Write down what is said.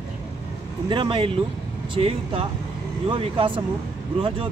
ఇందిరమ్మ ఇల్లు, చేయూత, యువ వికాసము, గృహజ్యోతి.